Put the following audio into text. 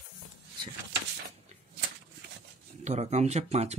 તો રકમ છે 5.